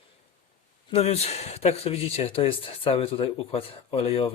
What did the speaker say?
No więc tak to widzicie, to jest cały tutaj układ olejowy.